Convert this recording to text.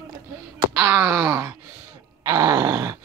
Ah! Ah!